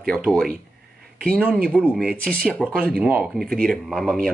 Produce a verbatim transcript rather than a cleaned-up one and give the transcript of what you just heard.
Autori, che in ogni volume ci sia qualcosa di nuovo che mi fa dire: mamma mia.